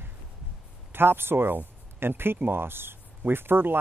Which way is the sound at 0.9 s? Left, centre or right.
Right.